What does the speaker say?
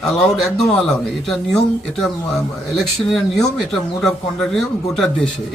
Allowed, একদম allowed নেই। এটা নিয়ম, এটা ইলেকশনের নিয়ম, এটা mode of conduct নিয়ম গোটা দেশে।